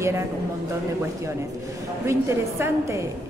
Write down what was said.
Un montón de cuestiones. Lo interesante